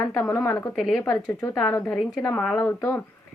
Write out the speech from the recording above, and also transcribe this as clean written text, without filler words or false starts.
సిద్ధాంతమును మనకు తెలియపరచుచు తాను ధరించిన మాలలతో.